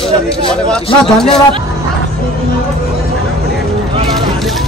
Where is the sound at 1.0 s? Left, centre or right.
Centre.